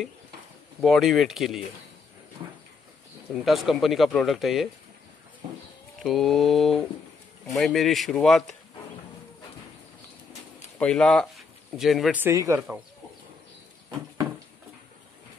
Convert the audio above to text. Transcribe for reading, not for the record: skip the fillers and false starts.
Body weight के लिए। Intas company का प्रोडक्ट है ये। तो मैं मेरी शुरुआत पहला जेनवेट से ही करता हूँ।